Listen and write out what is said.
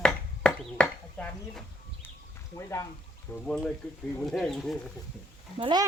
อาจารย์นี้ หวยดัง สวดมนต์เลยคือมันแห้งนี่ มาแล